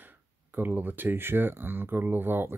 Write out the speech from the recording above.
Gotta love a t-shirt and gotta love all the